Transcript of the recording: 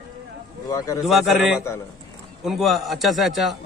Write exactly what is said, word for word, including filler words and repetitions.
दुआ कर रहे उनको अच्छा से अच्छा।